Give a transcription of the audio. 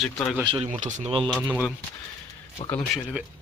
Arkadaşlar yumurtasını vallahi anlamadım. Bakalım şöyle bir.